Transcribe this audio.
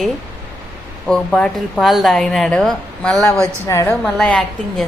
ఒక బాటిల్ పాలు తాగినాడు, మళ్ళా వచ్చినాడు, మళ్ళా యాక్టింగ్.